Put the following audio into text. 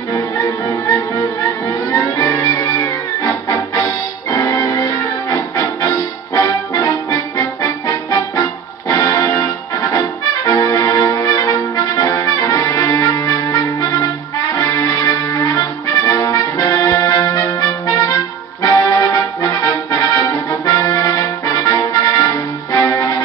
(no speech)